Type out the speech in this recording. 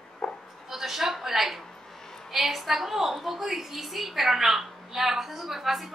Photoshop o Lightroom. Está como un poco difícil, pero no. La verdad está súper fácil.